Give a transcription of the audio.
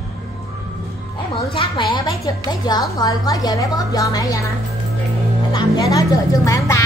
Bé mượn xác mẹ, bé giỡn rồi có về bé bóp giò mẹ vậy nè. Bé làm vậy đó chứ mẹ không đau.